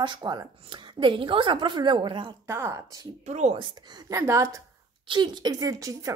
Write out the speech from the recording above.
La școală. Deci, din cauza profului meu ratat și prost, ne-a dat 5 exerciții.